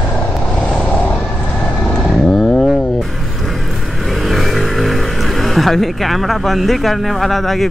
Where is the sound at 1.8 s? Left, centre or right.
Centre.